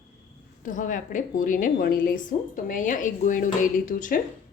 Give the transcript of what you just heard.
તો હવે આપણે પૂરીને વણી લઈશું. તો મેં અહીંયા એક ગોયણું લઈ લીધું છે.